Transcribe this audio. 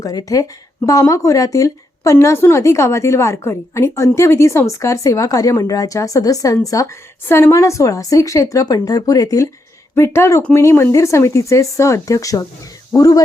येथे भामा खोऱ्यातील 50हून अधिक गावातील वारकरी आणि अंत्यविधी संस्कार सेवा कार्य मंडळाच्या सदस्यांचा सन्मान सोहळा श्री क्षेत्र पंढरपूर येथील विठ्ठल रुक्मिणी मंदिर समितीचे सहअध्यक्ष गुरुवर.